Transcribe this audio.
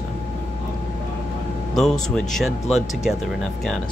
Those who had shed blood together in Afghanistan.